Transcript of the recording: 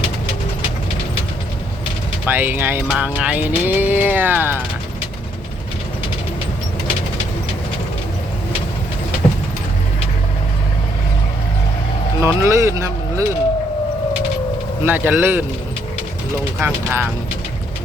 ไปไงมาไงเนี่ย ถนนลื่นครับมันลื่น น่าจะลื่น ลงข้างทาง